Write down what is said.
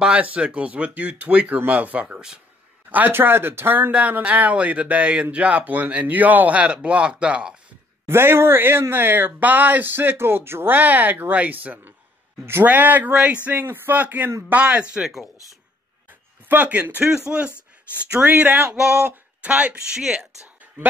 Bicycles with you tweaker motherfuckers. I tried to turn down an alley today in Joplin and y'all had it blocked off. They were in there bicycle drag racing. Drag racing fucking bicycles. Fucking toothless, street outlaw type shit.